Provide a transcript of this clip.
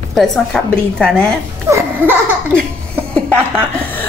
Parece uma cabrita, né?